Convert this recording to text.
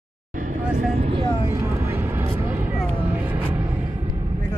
آ سندکی آئی ماما۔